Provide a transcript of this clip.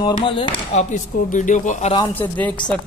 Normal है, आप इसको वीडियो को आराम से देख सकते।